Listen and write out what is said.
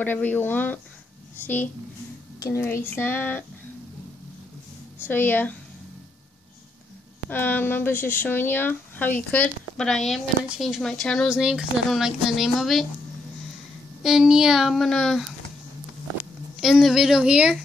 Whatever you want. See, you can erase that. So yeah, I was just showing you how you could, but I am gonna change my channel's name because I don't like the name of it. And yeah, I'm gonna end the video here.